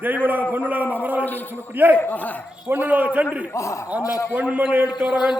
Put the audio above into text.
தெய்வலோகம் பொன்னுலகம் அமராவதி என்று சொல்லக்கூடிய பொன்னுலகம் சென்று அந்த பொன்மனை எடுத்து வர வேண்டும்.